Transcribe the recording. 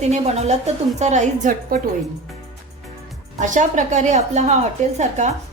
बनवलात तर तुमचा राईस झटपट होईल. अशा प्रकारे आपला हा हॉटेलसारखा.